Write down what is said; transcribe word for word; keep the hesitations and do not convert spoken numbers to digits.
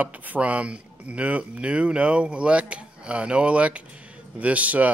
Up from new, new Nooelec, uh, Nooelec. This uh,